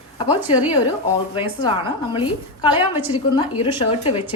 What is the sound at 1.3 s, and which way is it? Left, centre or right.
A woman's voice, centre.